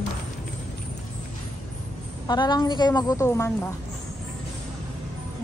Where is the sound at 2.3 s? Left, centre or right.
Centre.